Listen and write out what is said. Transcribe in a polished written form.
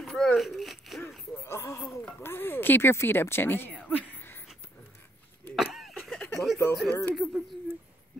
Oh, man. Keep your feet up, Jenny. I am. My throat hurt. Take a picture.